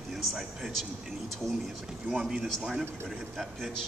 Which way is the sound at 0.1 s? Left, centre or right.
Centre.